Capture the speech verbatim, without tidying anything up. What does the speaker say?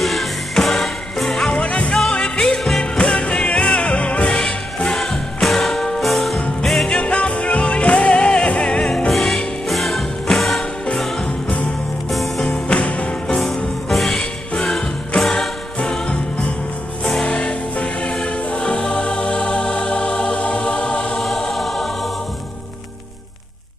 I wanna know if he's been good to you. Did you come through? Yeah.